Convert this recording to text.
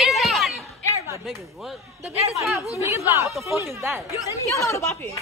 Everybody. The biggest what? The biggest bop. Who's the biggest bop? What the fuck is that? You don't know what a bop is.